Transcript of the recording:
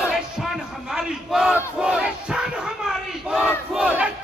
शान हमारी, शान हमारी।